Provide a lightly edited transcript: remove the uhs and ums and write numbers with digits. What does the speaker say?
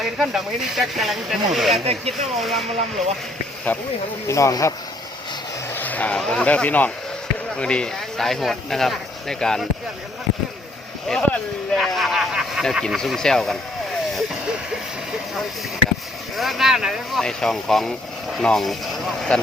เห็นขั้นดำเห็นแจ็คกำลังจะแต่คิดว่าเอาลำมาลำเหรอวะ ครับพี่น้องครับ เบิ่งเด้อพี่น้อง มื้อนี้สายโหดนะครับ ในการ เฮ็ด แนวกินซุ่มแซวกัน นะครับ ครับ ในช่องของน้อง